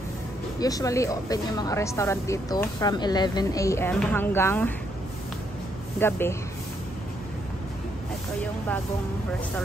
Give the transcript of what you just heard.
Usually open yung mga restaurant dito from 11 a.m. hanggang gabi. Ito yung bagong restaurant.